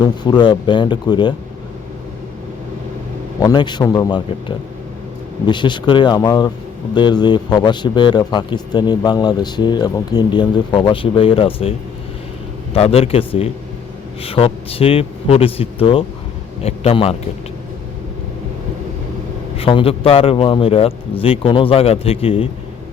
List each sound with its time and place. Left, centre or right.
0.0 s a man's voice: centre
3.4 s a man's voice: centre
12.7 s a man's voice: left
19.5 s a man's voice: left